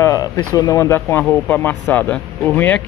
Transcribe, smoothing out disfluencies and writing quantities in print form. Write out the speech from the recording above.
A pessoa não andar com a roupa amassada. O ruim é que